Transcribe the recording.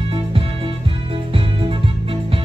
(no speech)